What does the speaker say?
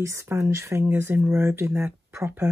Sponge fingers enrobed in that proper